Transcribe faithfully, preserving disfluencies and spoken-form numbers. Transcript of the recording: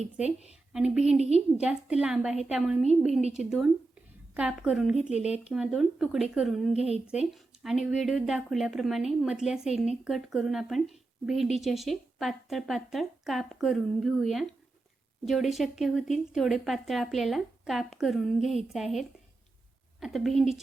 आणि भेंडी ही जास्त लांब आहे, त्यामुळे मी भेंडीचे दोन काप करून घेतलेले आहेत किंवा दोन तुकडे करून घ्यायचे. आणि व्हिडिओ दाखवल्याप्रमाणे मधल्या साईडने कट करून आपण भेंडीचे असे पातळ पातळ काप करून घेऊया. जेवढे शक्य होतील तेवढे पातळ आपल्याला काप करून घ्यायचे आहेत. आता भेंडीचे.